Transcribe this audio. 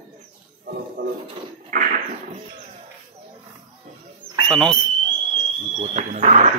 Sir నమస్తే. కోట.